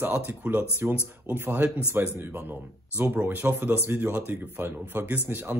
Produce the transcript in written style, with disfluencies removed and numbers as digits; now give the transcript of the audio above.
Artikulations- und Verhaltensweisen übernommen. So Bro, ich hoffe, das Video hat dir gefallen und vergiss nicht, andere